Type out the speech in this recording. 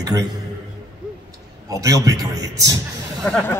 Great. Well, they'll be great.